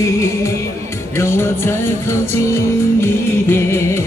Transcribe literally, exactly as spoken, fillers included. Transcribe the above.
让我再靠近一点。